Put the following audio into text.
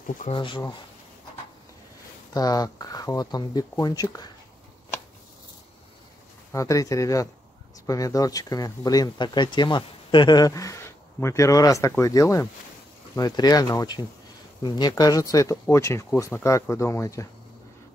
Покажу. Так, вот он, бекончик. Смотрите, ребят, с помидорчиками. Блин, такая тема. Мы первый раз такое делаем, но это реально очень... Мне кажется, это очень вкусно. Как вы думаете?